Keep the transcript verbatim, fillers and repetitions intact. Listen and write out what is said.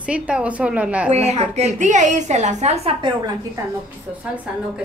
O solo la Pues aquel día hice la salsa, pero Blanquita no quiso salsa, no que.